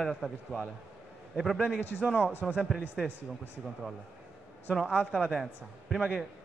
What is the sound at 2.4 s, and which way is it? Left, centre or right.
Speech, centre.